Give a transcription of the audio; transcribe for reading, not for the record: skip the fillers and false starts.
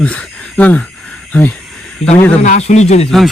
না না, আমি না শুনিস যদি। আমি।